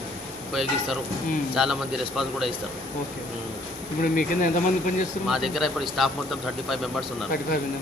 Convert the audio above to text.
ఉపయోగిస్తారు. చాలా మంది రెస్పాన్స్ కూడా ఇస్తారు. ఓకే, ఇప్పుడు మీ కింద ఎంతమంది పనిచేస్తారు? మా దగ్గర ఇప్పుడు స్టాఫ్ మొత్తం 35 మెంబర్స్ ఉన్నారు. 35.